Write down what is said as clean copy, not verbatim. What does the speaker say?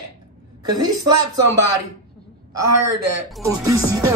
Cause he slapped somebody. I heard that.